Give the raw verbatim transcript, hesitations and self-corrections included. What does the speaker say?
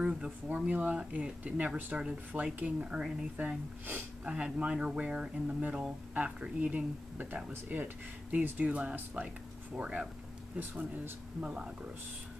The formula, it, it never started flaking or anything. I had minor wear in the middle after eating, but that was it. These do last like forever. This one is Milagros.